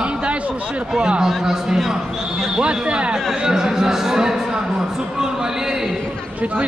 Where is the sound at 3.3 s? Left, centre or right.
Centre.